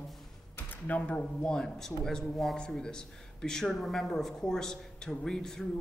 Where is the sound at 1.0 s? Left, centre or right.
Centre.